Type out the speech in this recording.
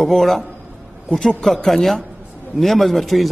Kutukkakkanya, naye mazima tetuyinza.